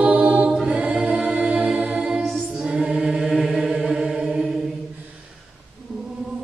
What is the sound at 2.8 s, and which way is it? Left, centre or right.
Chant, centre.